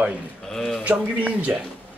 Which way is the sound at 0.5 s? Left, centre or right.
Centre.